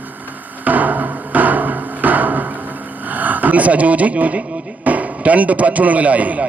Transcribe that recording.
സജോജി രണ്ട് പ്ലറ്റൂണുകളിലായി.